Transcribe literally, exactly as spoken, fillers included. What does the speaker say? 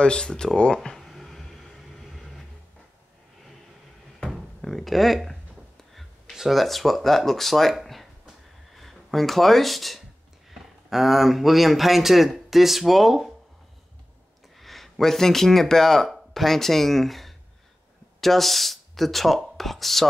Close the door. There we go. So that's what that looks like when closed. Um, William painted this wall. We're thinking about painting just the top side.